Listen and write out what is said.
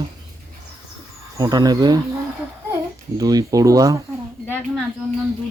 ফোঁটা নেবে দুই পড়ুয়া। দেখ না চন্দন।